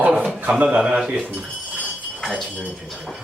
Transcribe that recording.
감당 가능하시겠습니까? 아, 진영이 괜찮아요.